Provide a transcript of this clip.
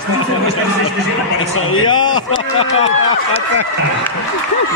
Jo!